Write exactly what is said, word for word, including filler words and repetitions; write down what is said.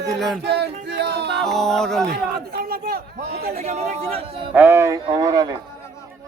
দিলেন ওমর আলী। এই ওমর আলী।